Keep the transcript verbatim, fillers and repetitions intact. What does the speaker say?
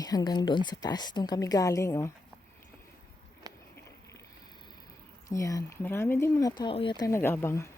Hanggang doon sa taas, doon kami galing, oh. Yan, marami din mga tao yata nag-abang.